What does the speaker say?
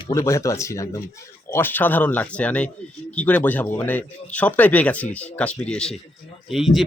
বলে বোঝাতে পারছি না, একদম অসাধারণ লাগছে। মানে কি করে বোঝাবো, মানে সবটাই পেয়ে গেছি কাশ্মীরে এসে। এই যে।